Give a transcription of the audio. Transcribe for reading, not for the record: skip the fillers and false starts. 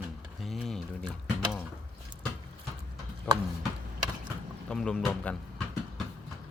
นี่ดูดิหม้อ ต้ม ต้มรวมๆกัน